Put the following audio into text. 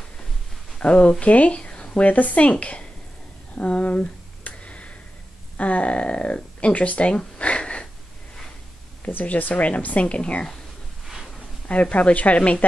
Okay, with a sink. Interesting. Because there's just a random sink in here. I would probably try to make that.